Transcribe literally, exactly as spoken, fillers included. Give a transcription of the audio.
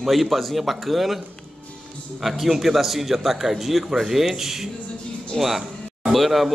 Uma I P Azinha bacana. Aqui um pedacinho de ataque cardíaco pra gente. Vamos lá. Cabana.